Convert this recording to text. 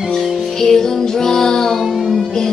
Feeling drowned.